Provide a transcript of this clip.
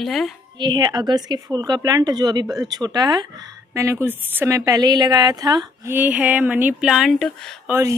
है। ये है अगस्त के फूल का प्लांट जो अभी छोटा है, मैंने कुछ समय पहले ही लगाया था। ये है मनी प्लांट और।